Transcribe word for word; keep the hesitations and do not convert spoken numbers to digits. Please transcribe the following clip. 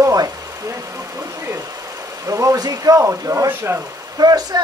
Boy. Yes, of course he is. But what was he called, George? Purcell. Purcell.